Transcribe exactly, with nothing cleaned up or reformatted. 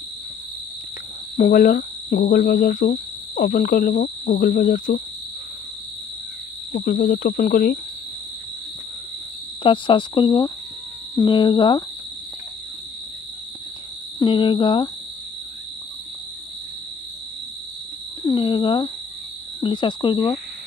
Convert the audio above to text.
মোবাইলৰ Google ব্ৰাউজাৰটো open কৰি ল'ব। গুগল ব্ৰাউজাৰটো গুগল ব্ৰাউজাৰটো অ'পেন কৰি তাত চাৰ্চ কৰিব নেৰেগা নেৰেগা নেৰেগা বুলি চাৰ্চ কৰি দিব।